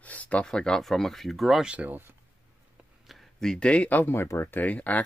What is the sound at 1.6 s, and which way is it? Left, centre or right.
Speech, centre.